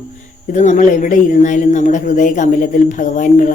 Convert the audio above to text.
ഇത് നമ്മൾ എവിടെ ഇരുന്നാലും നമ്മുടെ ഹൃദയ കമലത്തിൽ ഭഗവാൻ.